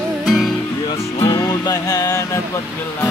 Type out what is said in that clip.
Just hold my hand at what will.